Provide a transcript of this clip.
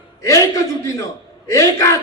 एकजुटीनं एका.